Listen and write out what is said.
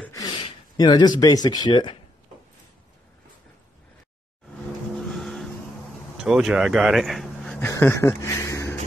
You know, just basic shit. Told you I got it.